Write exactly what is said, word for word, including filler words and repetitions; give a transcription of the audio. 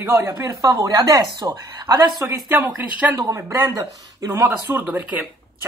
Trigoria, per favore, adesso, adesso che stiamo crescendo come brand in un modo assurdo, perché cioè,